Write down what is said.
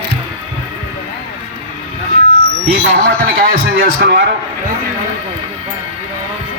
ఈ బహుమతిని కైవసం చేసుకున్నవారు.